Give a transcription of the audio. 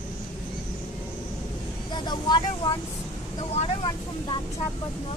The water runs from that tap, but not.